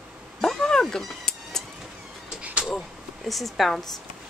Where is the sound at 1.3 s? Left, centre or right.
Centre.